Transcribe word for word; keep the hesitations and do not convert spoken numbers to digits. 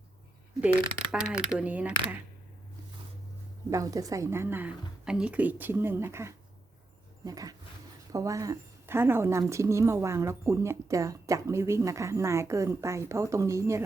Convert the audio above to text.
เดฟป้ายตัวนี้นะคะ เราจะใส่หน้านาง อันนี้คืออีกชิ้นหนึ่งนะคะ นะคะ เพราะว่าถ้าเรานำชิ้นนี้มาวางแล้วกุ้นเนี่ยจะจักไม่วิ่งนะคะ หนาเกินไป เพราะตรงนี้เนี่ย